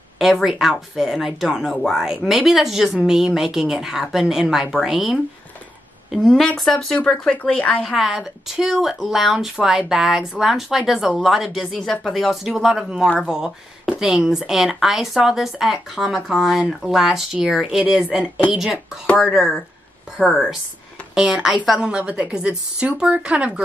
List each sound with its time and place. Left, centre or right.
0.2 s speech: centre
7.8 s a woman's voice: centre